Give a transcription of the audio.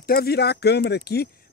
Até virar a câmera aqui.